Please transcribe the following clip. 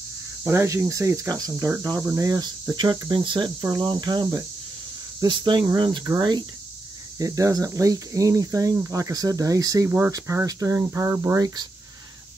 But as you can see, it's got some dirt dauber nests. The truck has been sitting for a long time, but this thing runs great. It doesn't leak anything. Like I said, the AC works, power steering, power brakes.